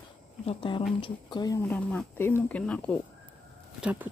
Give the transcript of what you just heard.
Ada terong juga yang udah mati, mungkin aku cabut.